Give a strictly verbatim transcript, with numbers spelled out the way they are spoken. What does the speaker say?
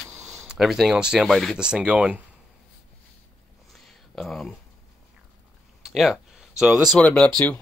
Everything on standby to get this thing going. Um, yeah, so this is what I've been up to.